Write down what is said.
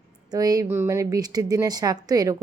তো এই মানে বৃষ্টির দিনের শাক তো এরকম।